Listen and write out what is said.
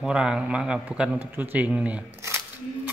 Orang, maka bukan untuk kucing ini.